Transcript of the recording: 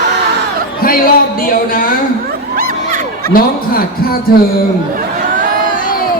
ให้รอบเดียวนะ น้องขาดค่าเทอม